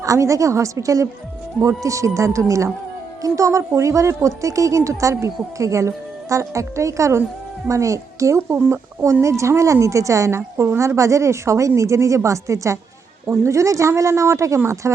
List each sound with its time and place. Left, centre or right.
0.0 s a woman's voice: right
8.4 s a woman's voice: right